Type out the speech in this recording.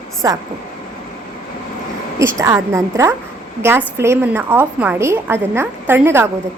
ಸಾಕು. ಇಷ್ಟು ಆದ ನಂತರ ಗ್ಯಾಸ್ ಫ್ಲೇಮನ್ನು ಆಫ್ ಮಾಡಿ ಅದನ್ನು ತಣ್ಣಗಾಗೋದಕ್ಕೆ.